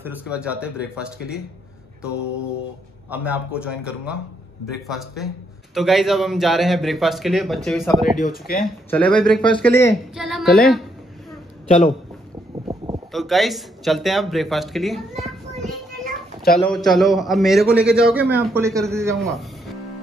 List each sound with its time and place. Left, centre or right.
0.0 s a man's voice: centre
3.1 s a man's voice: centre
8.2 s speech: left
8.9 s a man's voice: centre
11.6 s a man's voice: centre
12.6 s a sound: centre
13.1 s a man's voice: centre
15.1 s a sound: centre
16.5 s a man's voice: centre